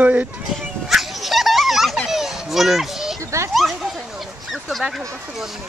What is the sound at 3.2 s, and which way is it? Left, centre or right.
Children playing, right.